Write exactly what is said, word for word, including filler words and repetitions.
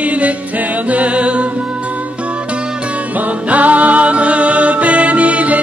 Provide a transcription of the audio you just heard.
L'Éternel. Mon âme bénit.